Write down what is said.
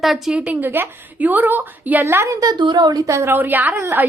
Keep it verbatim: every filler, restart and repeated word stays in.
ಚೀಟಿಂಗ್ಗೆ ಇವರು ಎಲ್ಲರಿಂದ ದೂರ ಉಳಿತಾ ಇದ್ರು. ಅವ್ರು ಯಾರೆಲ್ಲ.